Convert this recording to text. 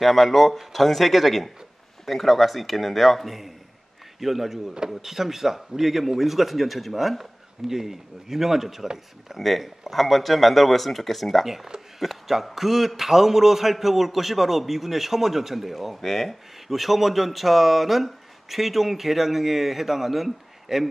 그야말로 전 세계적인 탱크라고 할 수 있겠는데요. 네. 이런 아주 T-34 우리에게 뭐 왼수 같은 전차지만 굉장히 유명한 전차가 되겠습니다. 네, 한 번쯤 만들어 보였으면 좋겠습니다. 예. 자, 그 다음으로 살펴볼 것이 바로 미군의 셔먼 전차인데요. 네. 이 셔먼 전차는 최종 개량형에 해당하는